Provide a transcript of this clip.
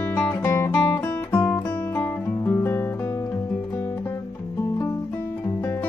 (no speech)